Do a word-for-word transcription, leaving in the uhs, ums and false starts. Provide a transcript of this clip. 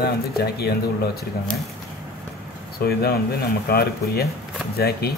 தான் வந்து ஜாக்கி வந்து உள்ளே வச்சுருக்காங்க. ஸோ இதுதான் வந்து நம்ம காருக்குரிய ஜாக்கி.